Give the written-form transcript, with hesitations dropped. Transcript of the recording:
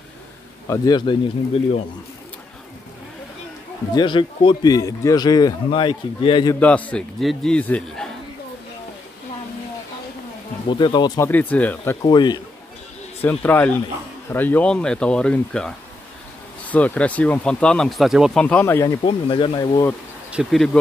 Одеждой и нижним бельем. Где же копии, где же Nike, где Adidas, где Дизель? Вот это вот, смотрите, такой центральный район этого рынка с красивым фонтаном. Кстати, вот фонтана я не помню, наверное, его 4 года.